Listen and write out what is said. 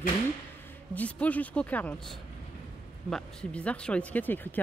Gris, dispo jusqu'au 40. Bah, c'est bizarre, sur l'étiquette, il y a écrit